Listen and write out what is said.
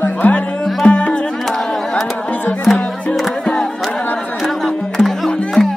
बरु बाँच्न।